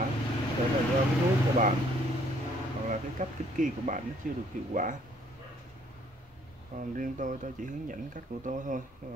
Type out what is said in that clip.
Có thể là do cái thuốc của bạn hoặc là cái cách kích kỳ của bạn nó chưa được hiệu quả. Còn riêng tôi chỉ hướng dẫn cách của tôi thôi.